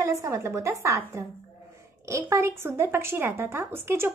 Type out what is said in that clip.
Colours का मतलब होता है 7 रंग। एक बार एक सुंदर पक्षी रहता था, उसके जो